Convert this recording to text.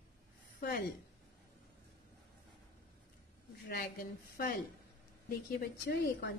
फल, ड्रैगन फल। देखिए बच्चों, ये कौन